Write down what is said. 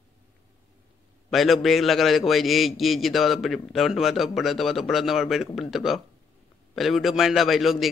भाई लोग ब्रेक लग रहा है, देखो भाई ये दबा दो, दबा दबा बड़ा दबा दो, बड़ा दबा, ब्रेक दबा। पहले वीडियो बन रहा भाई लोग देख।